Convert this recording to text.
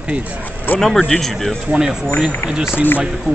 Case. What number did you do? 20 or 40. It just seemed like the cool.